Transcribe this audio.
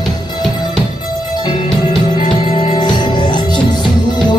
I can feel.